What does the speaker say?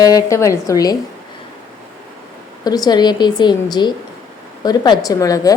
7-8 വെളുത്തുള്ളി, ഒരു ചെറിയ പീസ് ഇഞ്ചി, ഒരു പച്ചമുളക്.